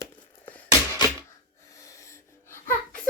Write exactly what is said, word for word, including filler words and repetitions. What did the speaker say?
Ha, kızım.